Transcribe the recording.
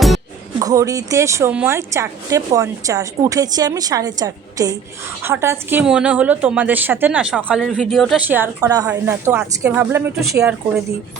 ঘড়িতে সময় 4:50, উঠেছি আমি 4:30। হঠাৎ কি মনে হলো তোমাদের সাথে না সকালের ভিডিওটা শেয়ার করা হয় না, তো আজকে ভাবলাম একটু শেয়ার করে দিই।